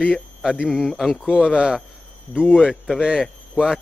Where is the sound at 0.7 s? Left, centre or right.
Centre.